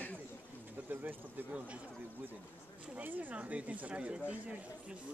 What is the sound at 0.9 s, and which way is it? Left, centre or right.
Speech, right.